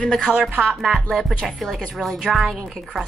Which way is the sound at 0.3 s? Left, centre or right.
Centre.